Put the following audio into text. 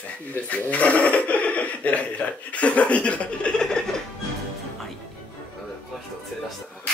ですね。偉い偉い。偉い偉い。あり。この人を連れ出した。